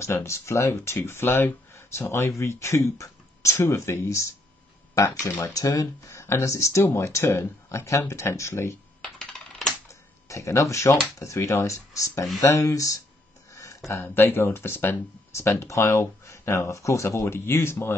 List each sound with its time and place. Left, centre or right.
0.0 s speech: left
9.0 s typing: centre
9.8 s typewriter: left
11.1 s speech: left
13.5 s a sound: left
14.0 s speech: left